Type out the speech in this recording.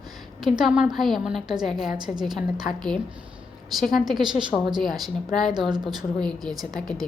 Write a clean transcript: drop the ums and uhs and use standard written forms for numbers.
কিন্তু আমার ভাই এমন একটা জায়গায় আছে যেখানে থাকে, সেখান থেকে সে সহজেই আসেনি। প্রায় 10 বছর হয়ে গিয়েছে তাকে।